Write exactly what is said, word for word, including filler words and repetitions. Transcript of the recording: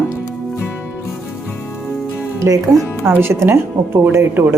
ഇതിലേക്ക് ആവശ്യത്തിന് ഉപ്പ് കൂടെ ഇട്ട് കൊടുക്കാം.